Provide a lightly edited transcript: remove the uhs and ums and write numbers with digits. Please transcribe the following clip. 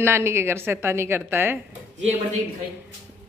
नानी के घर शैतानी करता है। ये एक बार दिखाई।